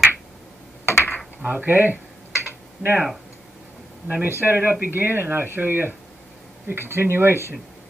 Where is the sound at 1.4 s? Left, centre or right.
Right.